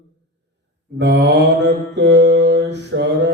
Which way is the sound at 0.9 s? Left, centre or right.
Right.